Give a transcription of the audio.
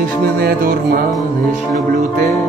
Мене дурманиш, люблю тебе.